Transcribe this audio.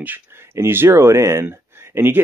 And you zero it in, and you get